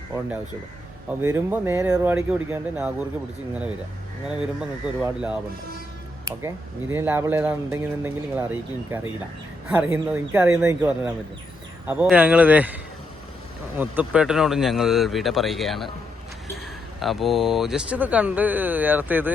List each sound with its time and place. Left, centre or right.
1.2 s speech: centre
4.4 s speech: centre
6.9 s speech: centre
13.7 s speech: centre
17.0 s speech: centre